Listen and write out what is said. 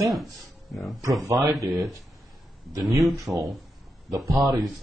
Sense, No. provided the parties.